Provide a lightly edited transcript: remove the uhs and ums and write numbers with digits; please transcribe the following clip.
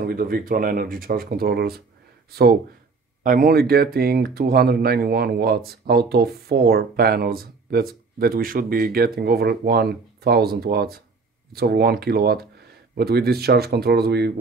With the Victron Energy charge controllers. So I'm only getting 291 watts out of 4 panels. That we should be getting over 1000 watts. It's over 1 kilowatt. But with these charge controllers, we